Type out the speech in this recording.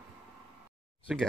Sige.